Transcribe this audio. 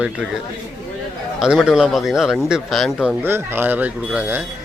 போயிட்டுருக்கு. அது மட்டும் இல்லாமல் பார்த்தீங்கன்னா ரெண்டு பேண்ட் வந்து 1000 ரூபாய்க்கு கொடுக்குறாங்க.